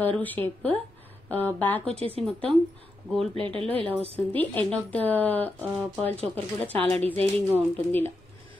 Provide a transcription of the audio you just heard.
Curve shape. Back వచ్చేసి మొత్తం gold ప్లేటర్లో ఇలా వస్తుంది. End of the pearl choker కూడా చాలా డిజైనింగ్గా ఉంటుంది ఇలా.